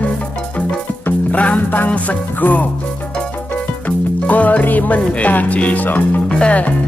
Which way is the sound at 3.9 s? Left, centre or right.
Left.